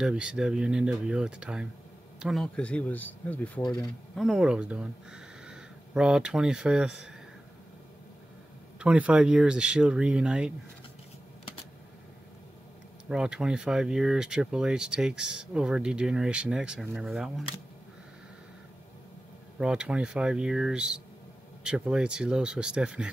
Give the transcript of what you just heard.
WCW and NWO at the time. Oh no, because it was before then. I don't know what I was doing. Raw 25th, 25 years, The Shield reunite. Raw 25 years, Triple H takes over D-Generation X. I remember that one. Raw 25 years, Triple H elopes with Stephanie.